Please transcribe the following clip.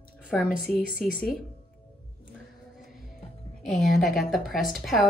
Farmacy CC. And I got the pressed powder.